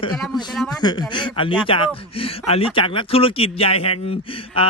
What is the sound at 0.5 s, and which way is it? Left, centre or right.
Speech, centre.